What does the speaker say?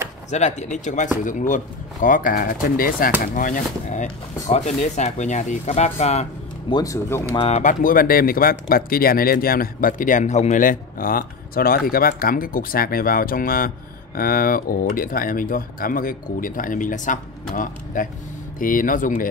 Rất là tiện ích cho các bác sử dụng luôn. Có cả chân đế sạc hẳn hoi nhá. Đấy. Có chân đế sạc về nhà thì các bác muốn sử dụng mà bắt muỗi ban đêm thì các bác bật cái đèn này lên cho em này, bật cái đèn hồng này lên. Đó. Sau đó thì các bác cắm cái cục sạc này vào trong ổ điện thoại nhà mình thôi, cắm vào cái củ điện thoại nhà mình là xong. Đó, đây. Thì nó dùng để